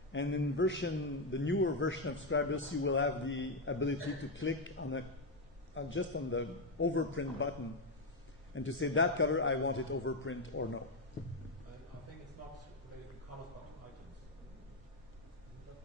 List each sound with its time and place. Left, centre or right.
0.1 s a man's voice: left
8.5 s a man's voice: left